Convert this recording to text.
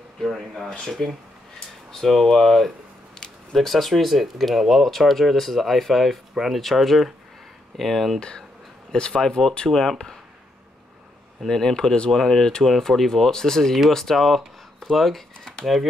During shipping. So the accessories, you get a wall charger. This is an iFive branded charger, and it's 5 volt 2 amp, and then input is 100 to 240 volts. This is a US style plug. Now if